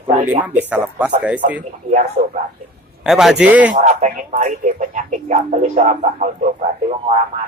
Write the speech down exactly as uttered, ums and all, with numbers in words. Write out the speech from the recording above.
Puluh lima bisa lepas, guys. Eh, Pak Haji. Ora pengen mari deh penyakit gatel wis ora bakal diobati wong ora.